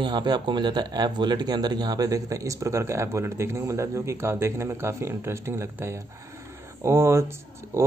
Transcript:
यहाँ पे आपको मिल जाता है ऐप वॉलेट के अंदर, यहाँ पे देखते हैं इस प्रकार का ऐप वॉलेट देखने को मिलता है जो कि देखने में काफ़ी इंटरेस्टिंग लगता है यार। और।